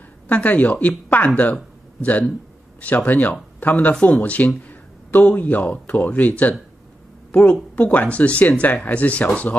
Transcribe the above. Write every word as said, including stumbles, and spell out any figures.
大概有一半的人，小朋友，他们的父母亲都有妥瑞症，不不管是现在还是小时候。